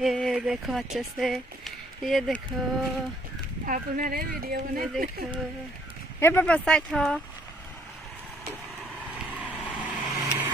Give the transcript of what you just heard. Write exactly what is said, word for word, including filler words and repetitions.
ये देखो अच्छे से, ये देखो। আপনারে वीडियो ये देखो। हे पापा साइड हो।